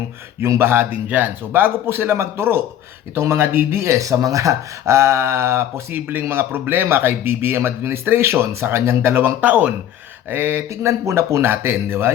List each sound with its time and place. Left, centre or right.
0.3 s speech: right
9.4 s speech: right
10.2 s speech: right
10.7 s speech: right